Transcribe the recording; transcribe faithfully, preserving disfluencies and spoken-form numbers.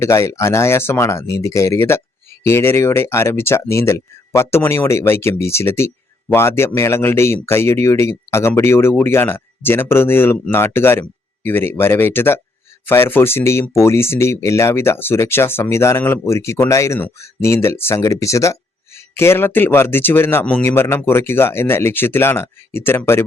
കായൽ അനായാസമാണ് നീന്തിക്കയറിയത്. ഏഴരയോടെ ആരംഭിച്ച നീന്തൽ പത്ത് മണിയോടെ വൈക്കം ബീച്ചിലെത്തി. വാദ്യമേളങ്ങളുടെയും കയ്യടിയുടെയും അകമ്പടിയോടുകൂടിയാണ് ജനപ്രതിനിധികളും നാട്ടുകാരും ഇവരെ വരവേറ്റത്. ഫയർഫോഴ്സിന്റെയും പോലീസിന്റെയും എല്ലാവിധ സുരക്ഷാ സംവിധാനങ്ങളും ഒരുക്കിക്കൊണ്ടായിരുന്നു നീന്തൽ സംഘടിപ്പിച്ചത്. കേരളത്തിൽ വർദ്ധിച്ചുവരുന്ന മുങ്ങിമരണം കുറയ്ക്കുക എന്ന ലക്ഷ്യത്തിലാണ് ഇത്തരം പരിപാടി.